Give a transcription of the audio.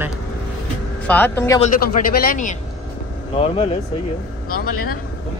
फहद तुम क्या बोलते हो, कंफर्टेबल है नहीं है? नॉर्मल है, सही है। नॉर्मल है ना?